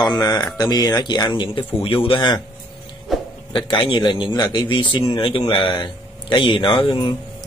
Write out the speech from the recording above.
Con Artemia nó chỉ ăn những cái phù du thôi ha. Tất cả như là những là cái vi sinh, nói chung là cái gì nó.